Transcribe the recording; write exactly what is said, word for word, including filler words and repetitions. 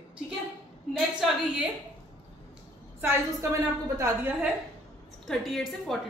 ठीक है। नेक्स्ट आ गई ये साइज, उसका मैंने आपको बता दिया है थर्टी एट से फोर्टी।